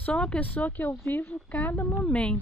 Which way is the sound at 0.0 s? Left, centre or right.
Centre.